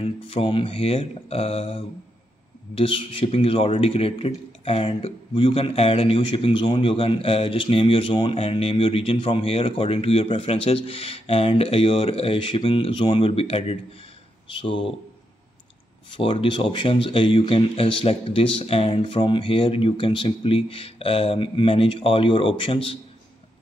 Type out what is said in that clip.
And from here, this shipping is already created, and you can add a new shipping zone. You can just name your zone and name your region from here according to your preferences, and your shipping zone will be added. So for these options, you can select this, and from here you can simply manage all your options.